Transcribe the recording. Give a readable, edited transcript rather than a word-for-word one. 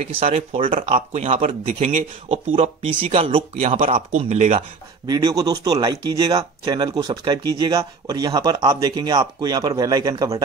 के सारे फोल्डर आपको यहाँ पर दिखेंगे और पूरा पीसी का लुक यहाँ पर आपको मिलेगा। वीडियो को दोस्तों लाइक कीजिएगा, चैनल को सब्सक्राइब कीजिएगा और यहाँ पर आप देखेंगे आपको यहाँ पर बेल आइकन का बटन।